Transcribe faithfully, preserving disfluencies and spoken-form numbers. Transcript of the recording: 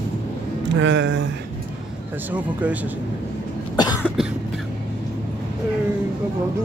Uh, er zijn zoveel keuzes. Uh, wat we doen.